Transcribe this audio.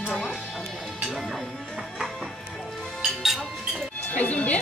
I zoomed in.